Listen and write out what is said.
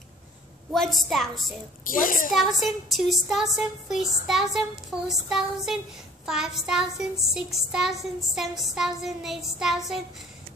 1,000, 1,000, 2,000, 3,000, 4,000, 5,000, 6,000, 7,000, 8,000.